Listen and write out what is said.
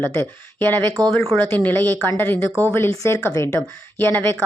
எனவே கோவில் குளத்தின் நிலையை கண்டறிந்து கோவிலில் சேர்க்க வேண்டும். எனவே.